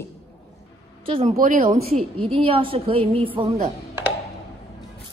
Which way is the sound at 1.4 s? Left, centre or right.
Right.